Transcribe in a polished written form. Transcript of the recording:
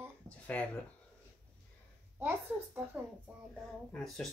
It's a favourite. There's some stuff on the side though. And it's just